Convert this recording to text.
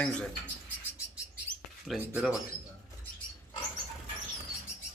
Güzel. Renklere bak.